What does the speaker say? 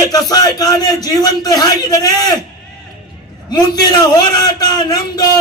ಕಸಾಯಿಖಾನೆ ಜೀವಂತ ಹೇಗಿದ್ದಾರೆ? ಮುಂದಿನ ಹೋರಾಟ ನಮ್ದು.